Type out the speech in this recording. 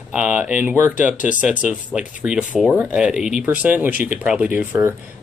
And worked up to sets of like 3 to 4 at 80%, which you could probably do for